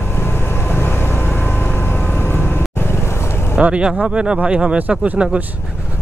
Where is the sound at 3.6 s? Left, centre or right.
Right.